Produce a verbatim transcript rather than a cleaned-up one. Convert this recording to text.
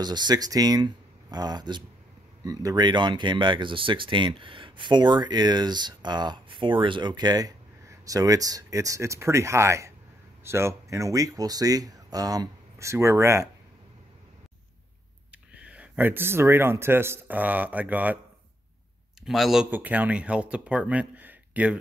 A sixteen. Uh, this the radon came back as a sixteen. Four is uh, four is okay. So it's it's it's pretty high. So in a week we'll see um, see where we're at. All right, this is the radon test uh, I got. My local county health department give.